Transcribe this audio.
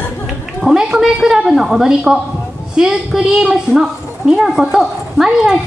米米クラブの踊り子、シュークリームシのミナコとマリが。